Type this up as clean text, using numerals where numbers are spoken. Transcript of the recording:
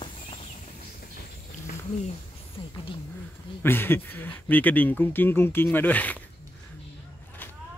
มีใส่กระดิ่งด้วยจะได้ยินเสียง มีกระดิ่งกุ้งกิ้งกุ้งกิ้งมาด้วย